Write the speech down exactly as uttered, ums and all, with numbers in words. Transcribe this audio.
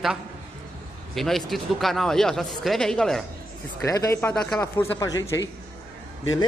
Tá? Quem não é inscrito do canal aí, ó, já se inscreve aí, galera. Se inscreve aí pra dar aquela força pra gente aí. Beleza?